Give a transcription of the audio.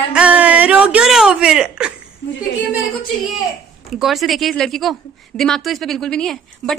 रो क्यों रहे हो फिर? क्योंकि मेरे को चाहिए। गौर से देखिए इस लड़की को, दिमाग तो इस पे बिल्कुल भी नहीं है, बट।